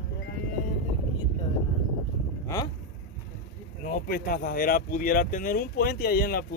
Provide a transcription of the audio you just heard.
¿Ah? No, pues Tasajera pudiera tener un puente ahí en la